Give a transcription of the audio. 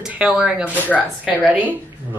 Tailoring of the dress. Okay, ready?